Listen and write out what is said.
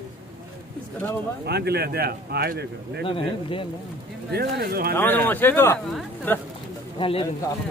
తీసుకురామమ్మా.